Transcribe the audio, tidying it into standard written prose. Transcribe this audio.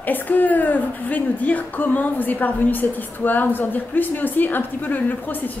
Est-ce que vous pouvez nous dire comment vous est parvenue cette histoire, nous en dire plus, mais aussi un petit peu le processus?